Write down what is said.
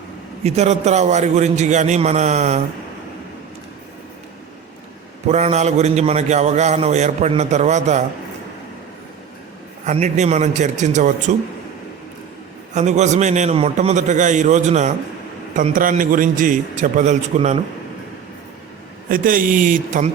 ఇతరత్రా వారి గురించి కానీ మన పురాణాల గురించి మనకి అవగాహన ఏర్పడిన తర్వాత అన్నిటినీ మనం చర్చించవచ్చు. అందుకోసమే నేను మొట్టమొదటగా ఈ రోజున తంత్రాన్ని గురించి చెప్పదలుచుకున్నాను. అయితే ఈ